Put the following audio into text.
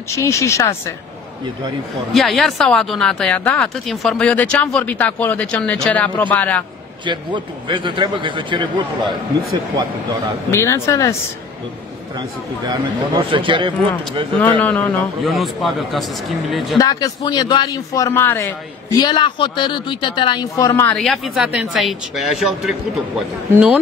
5 și 6. E doar informare. Ia, iar s-au adunat ăia, da, atât informă. Eu de ce am vorbit acolo, de ce nu ne cere aprobarea? Cer votul, vezi de treabă că se cere votul la aia. Nu se poate doar atât. Bineînțeles. Tranzitul de arme. Nu, se cere votul, vezi de Nu, nu, nu, nu. Ionuț Pavel, ca să schimbi legea. Dacă spun e doar informare, el a hotărât, uite-te la informare, ia fiți atenți aici. Păi așa au trecut-o, poate. Nu.